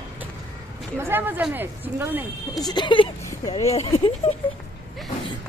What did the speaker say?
ꯃꯁꯥ ꯐꯖꯕꯅꯦ, ꯁꯤꯡꯒꯜꯅꯦ꯫ ꯌꯥꯔꯦ, ꯌꯥꯔꯦ꯫